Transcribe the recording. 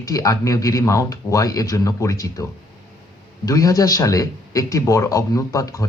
এটি আগ্নেয়গিরি Mount Y এর জন্য পরিচিত। 2000 সালে একটি বড় অগ্ন্যুৎপাত ঘটে।